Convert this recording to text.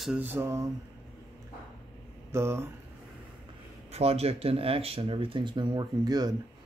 This is the project in action. Everything's been working good.